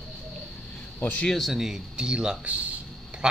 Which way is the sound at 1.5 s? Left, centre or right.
Centre.